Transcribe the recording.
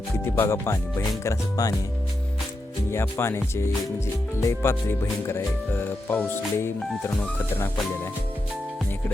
किती बघा पाणी, भयंकर असं पाणी आहे. आणि या पाण्याचे म्हणजे लय पातळी भयंकर आहे. पाऊस लय मित्रांनो खतरनाक पडलेला आहे. आणि इकडं.